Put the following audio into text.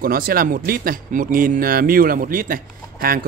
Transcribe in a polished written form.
Của nó sẽ là 1 lít này, 1000 ml là 1 lít này. Hàng.